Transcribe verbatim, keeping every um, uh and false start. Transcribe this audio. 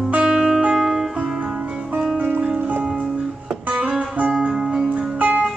(no speech)